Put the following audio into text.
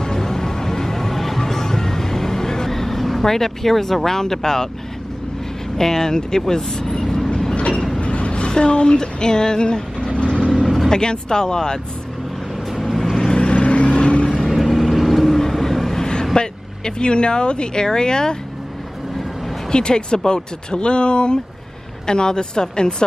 Right up here is a roundabout, and it was filmed in Against All Odds. But if you know the area, he takes a boat to Tulum and all this stuff. And so